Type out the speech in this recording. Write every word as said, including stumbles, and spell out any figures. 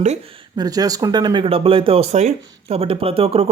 మీరు చేసుకుంటేనే మీకు డబ్బులు అయితే వస్తాయి. కాబట్టి ప్రతి ఒక్కరు.